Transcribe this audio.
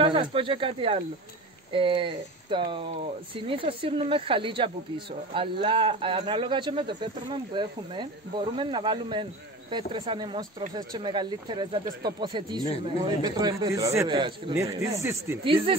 Να σας πω και κάτι άλλο. Συνήθως σύρνουμε χαλίτια από πίσω, αλλά ανάλογα και με το πέτρωμα που έχουμε, μπορούμε να βάλουμε πέτρες ανεμόστροφες και μεγαλύτερες να τις τοποθετήσουμε. Ναι, πέτρα είναι πέτρα, βέβαια. Ναι, χτίζεις την. Χτίζεις.